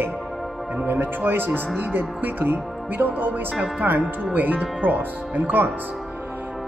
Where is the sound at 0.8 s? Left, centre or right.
Right.